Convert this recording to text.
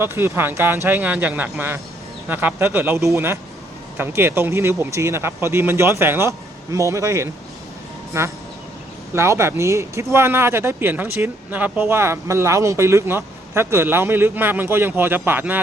ก็คือผ่านการใช้งานอย่างหนักมานะครับ ถ้าเกิดเราดูนะ สังเกตตรงที่นิ้วผมชี้นะครับ พอดีมันย้อนแสงเนาะมันมองไม่ค่อยเห็น นะ ร้าวแบบนี้คิดว่าน่าจะได้เปลี่ยนทั้งชิ้นนะครับ เพราะว่ามันร้าวลงไปลึกเนาะถ้าเกิดร้าวไม่ลึกมากมันก็ยังพอจะปาดหน้า